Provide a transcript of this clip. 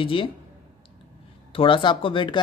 लीजिए, थोड़ा सा आपको वेट करना।